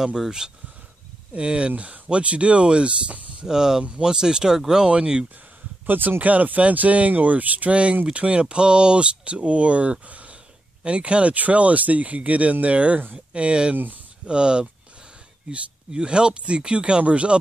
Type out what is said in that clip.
Cucumbers. And what you do is once they start growing, you put some kind of fencing or string between a post or any kind of trellis that you could get in there, and you help the cucumbers up.